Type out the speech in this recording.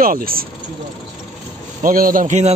Oldingiz? Olgan odam qiynalib.